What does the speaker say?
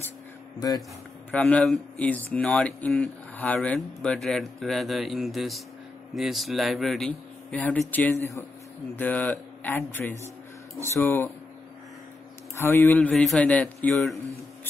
But problem is not in hardware, but rather in this library. You have to change the address. So how you will verify that your